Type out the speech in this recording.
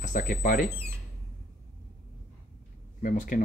Hasta que pare. Vemos que no.